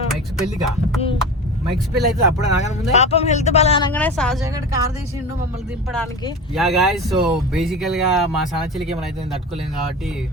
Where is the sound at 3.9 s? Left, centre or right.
Centre.